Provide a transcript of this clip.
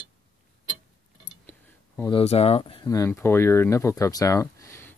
Pull those out and then pull your nipple cups out.